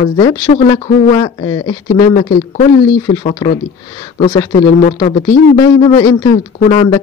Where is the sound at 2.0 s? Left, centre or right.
Centre.